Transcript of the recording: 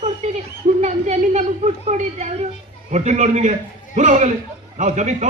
ಕೊಡ್ತೀವಿ, ನಮ್ ಜಮೀನ್ ನಮಗ್ ಬಿಟ್ಕೊಡಿ ದೇವ್ರು. ಕೊಡ್ತೀನಿ ನೋಡಿ ನಿಂಗೆ, ದೂರ ಹೋಗಲಿ. ನಾವು ಜಮೀನ್.